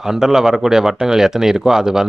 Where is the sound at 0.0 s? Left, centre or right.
Centre.